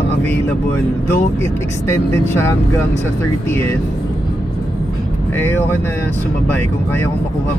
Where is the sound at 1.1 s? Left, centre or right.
Centre.